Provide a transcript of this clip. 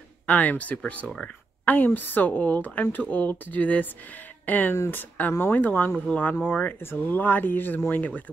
I am super sore. I am so old. I'm too old to do this. And mowing the lawn with a lawnmower is a lot easier than mowing it with a